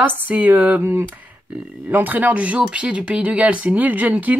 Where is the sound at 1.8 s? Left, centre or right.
Right.